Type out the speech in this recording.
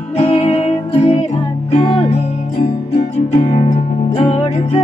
Me when I'm calling. Lord, you.